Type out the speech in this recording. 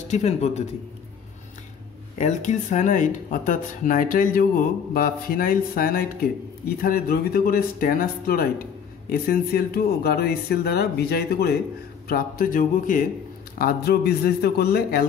Stephen পদ্ধতি। Alkyl cyanide অর্থাৎ nitrile যৌগ বা ফিনাইল সায়ানাইডকে ইথারে দ্রবীভূত করে stannous chloride SnCl2 ও গাঢ় HCl দ্বারা বিজারিত করে প্রাপ্ত যৌগকে আর্দ্র বিশ্লেষিত করলে।